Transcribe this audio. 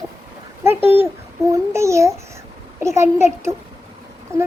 എന്നിട്ട് ഈ ഉണ്ടയെ ഒരു കണ്ടെടുത്തു.